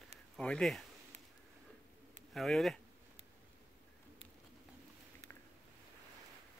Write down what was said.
おいで。おいで。